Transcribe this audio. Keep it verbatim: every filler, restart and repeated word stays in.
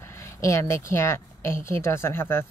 And they can't, and he doesn't have the